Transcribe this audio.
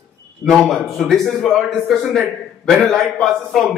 normal. So this is our discussion that when a light passes from